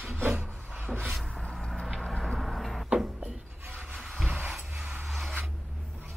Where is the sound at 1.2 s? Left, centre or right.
Centre.